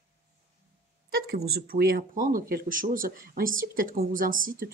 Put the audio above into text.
Peut-être que vous pouvez apprendre quelque chose. Ici, peut-être qu'on vous incite.